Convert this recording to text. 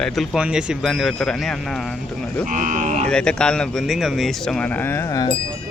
రైతులు ఫోన్ చేసి ఇబ్బంది పెడతారని అన్న అంటున్నాడు. ఇదైతే కాలు నొప్పి ఉంది, ఇంకా మీ ఇష్టం అన్న.